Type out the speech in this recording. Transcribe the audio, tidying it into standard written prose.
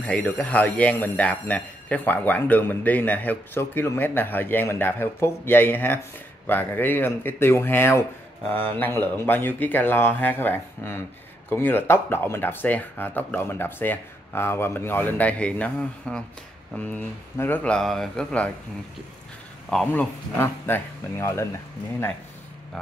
Thị được cái thời gian mình đạp nè, cái khoảng quãng đường mình đi nè, theo số km nè, thời gian mình đạp theo phút giây ha, và cái tiêu hao năng lượng bao nhiêu ký calo ha các bạn. Cũng như là tốc độ mình đạp xe, tốc độ mình đạp xe, và mình ngồi lên đây thì nó rất là ổn luôn đó. Đây mình ngồi lên nè như thế này.